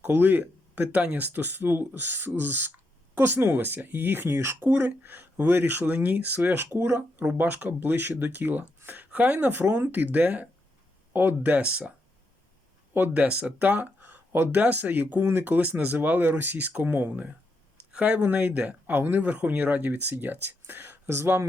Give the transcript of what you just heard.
Коли питання коснулося їхньої шкури, вирішили: ні, своя шкура, рубашка ближче до тіла. Хай на фронт іде Одеса. Одеса, та Одеса, яку вони колись називали російськомовною. Хай вона йде, а вони в Верховній Раді відсидяться. З вами.